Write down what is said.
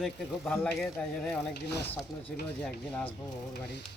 দেখতে খুব ভালো লাগে, তাই জন্য অনেক দিনের স্বপ্ন ছিল যে একদিন আসবো বাবুর বাড়ি।